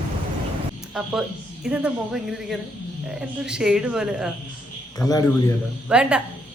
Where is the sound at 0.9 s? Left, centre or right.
Centre.